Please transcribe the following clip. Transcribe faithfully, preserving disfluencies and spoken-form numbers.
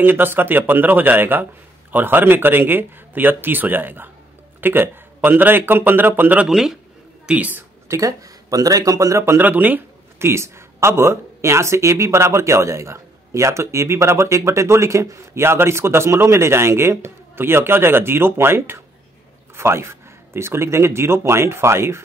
दस का तो यह पंद्रह हो जाएगा और हर में करेंगे तो यह तीस हो जाएगा। ठीक है, पंद्रह एकम पंद्रह, पंद्रह दूनी तीस। ठीक है, पंद्रह एकम पंद्रह, पंद्रह दूनी तीस। अब यहाँ से ए बी बराबर क्या हो जाएगा, या तो ए बी बराबर एक बटे दो लिखें, या अगर इसको दशमलव में ले जाएंगे तो यह क्या हो जाएगा, zero point five. तो इसको लिख देंगे zero point five.